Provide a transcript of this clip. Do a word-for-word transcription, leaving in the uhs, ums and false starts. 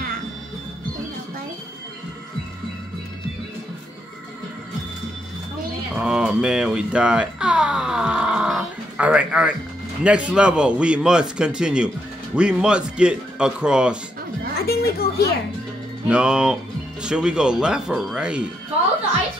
Oh man, we died. Ah. All right, all right. Next level, we must continue. We must get across. I think we go here. No. Should we go left or right? Follow the ice.